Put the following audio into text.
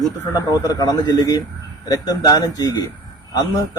Youth front പ്രവർത്തകർ കടന്നു ചെല്ലുകയും രക്തം ദാനം ചെയ്യുകയും അന്ന്.